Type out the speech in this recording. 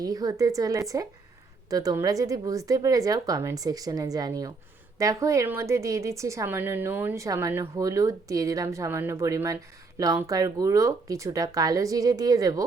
হতে চলেছে? তো তোমরা যদি বুঝতে পেরে যাও কমেন্ট সেকশনে জানিও। দেখো, এর মধ্যে দিয়ে দিচ্ছি সামান্য নুন, সামান্য হলুদ, দিয়ে দিলাম সামান্য পরিমাণ লঙ্কার গুঁড়ো, কিছুটা কালো জিরে দিয়ে দেবো।